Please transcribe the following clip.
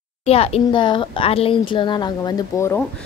யா, இந்த ஏர்லைன்ஸில் தான் நாங்கள் வந்து போகிறோம்.